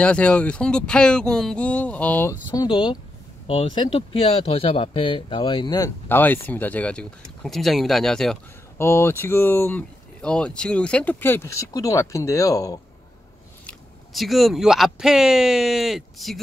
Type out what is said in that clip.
안녕하세요. 송도 809 송도 센토피아 더샵 앞에 나와 있습니다. 제가 지금 강 팀장입니다. 안녕하세요. 지금 여기 센토피아 119동 앞인데요. 지금 요 앞에 지금.